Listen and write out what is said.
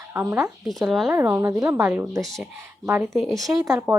আমরা বিকেলবেলা রওনা দিলাম বাড়ির উদ্দেশ্যে। বাড়িতে এসেই তারপর।